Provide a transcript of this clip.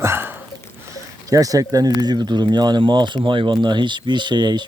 Gerçekten üzücü bir durum. Yani masum hayvanlar hiçbir şeye, hiçbir